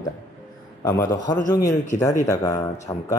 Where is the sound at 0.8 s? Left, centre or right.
Centre.